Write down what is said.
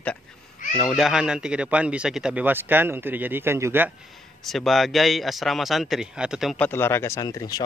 Mudah-mudahan nanti ke depan bisa kita bebaskan untuk dijadikan juga sebagai asrama santri atau tempat olahraga santri, insya.